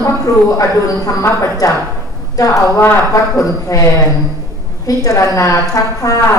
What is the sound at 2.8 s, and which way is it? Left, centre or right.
A woman's voice, left.